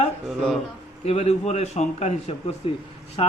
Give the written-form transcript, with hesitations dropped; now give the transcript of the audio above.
16। এবারে উপরে সংখ্যার হিসাব করছি। 7।